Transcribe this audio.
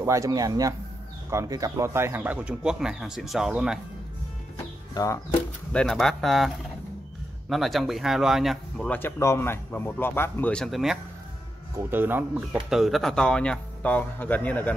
300 ngàn nha. Còn cái cặp loa tay hàng bãi của Trung Quốc này, hàng xịn sò luôn này. Đó, đây là bát, nó là trang bị hai loa nha, một loa chép đom này và một loa bát 10 cm. Củ từ nó cục từ rất là to nha, to gần như là gần.